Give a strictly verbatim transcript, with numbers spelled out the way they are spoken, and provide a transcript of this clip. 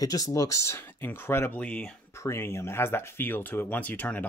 It just looks incredibly premium. It has that feel to it once you turn it